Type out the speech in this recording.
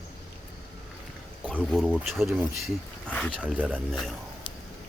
골고루 처짐 없이 아주 잘 자랐네요.